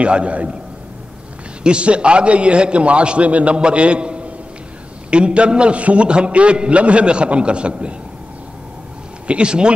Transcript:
आ जाएगी। इससे आगे यह है कि माशरे में नंबर 1 इंटरनल सूद हम एक लम्हे में ख़त्म कर सकते हैं कि इस मुल्क।